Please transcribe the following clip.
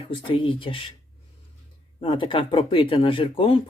Стоїть аж. Вона така пропитана жирком.